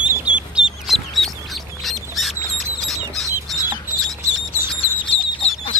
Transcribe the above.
(no speech)